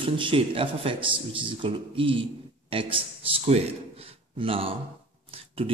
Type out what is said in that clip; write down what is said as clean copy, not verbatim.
Differentiate f of x, which is equal to e x square. Now to